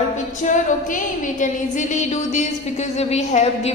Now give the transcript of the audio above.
Picture. Okay, we can easily do this because we have given.